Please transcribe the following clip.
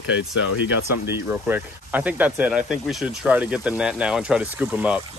He got something to eat real quick. I think that's it. I think we should try to get the net now and try to scoop him up.